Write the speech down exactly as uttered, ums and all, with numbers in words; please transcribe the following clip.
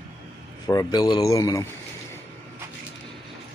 For a billet aluminum.